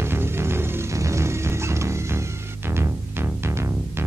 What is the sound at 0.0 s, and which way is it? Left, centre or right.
Music, right.